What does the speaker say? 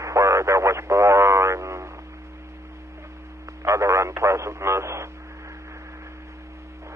Where there was war and other unpleasantness.